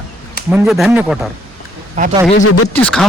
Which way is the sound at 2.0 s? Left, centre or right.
Centre.